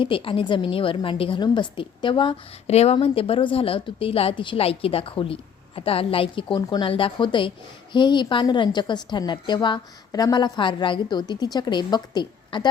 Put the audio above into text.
घेते आणि जमिनीवर मांडी घालून बसते. तेव्हा रेवा म्हणते, बरं झालं तू तिला तिची लायकी दाखवली. आता लायकी कोण कोणाला दाखवतंय हेही पान रंजकच ठरणार. तेव्हा रमाला फार राग येतो, ती तिच्याकडे बघते. आता.